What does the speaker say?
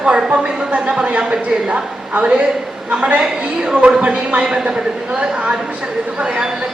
കുഴപ്പം എന്ന് തന്നെ പറയാൻ പറ്റില്ല. അവര് നമ്മുടെ ഈ റോഡ് പണിയുമായി ബന്ധപ്പെട്ട് നിങ്ങൾ ആരും ഇത് പറയാനുള്ള.